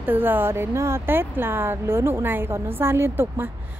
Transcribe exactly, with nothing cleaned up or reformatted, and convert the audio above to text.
Từ giờ đến Tết là lứa nụ này còn nó ra liên tục mà.